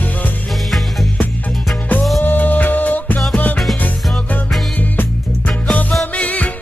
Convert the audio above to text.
Cover me. Oh, cover me, cover me, cover me.